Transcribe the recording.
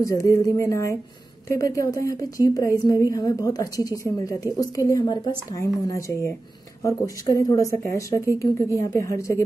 जल्दी जल्दी में ना आए। कई बार क्या होता है, यहाँ पे चीप प्राइस में भी हमें बहुत अच्छी चीज़ें मिल जाती है, उसके लिए हमारे पास टाइम होना चाहिए। और कोशिश करें थोड़ा सा कैश रखें, क्यों? क्योंकि यहाँ पे हर जगह।